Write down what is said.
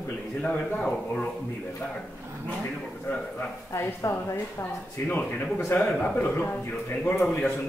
Que le dice la verdad o mi verdad, no tiene por qué ser la verdad. Ahí estamos, ahí estamos. Sí, no tiene por qué ser la verdad, pero yo tengo la obligación.